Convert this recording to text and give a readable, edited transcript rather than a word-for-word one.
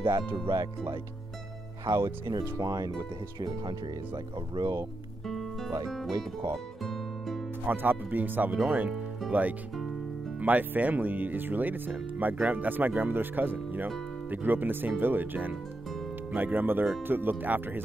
That direct, like, how it's intertwined with the history of the country is like a real, like, wake-up call. On top of being Salvadoran, like, my family is related to him. That's my grandmother's cousin, you know? They grew up in the same village, and my grandmother looked after his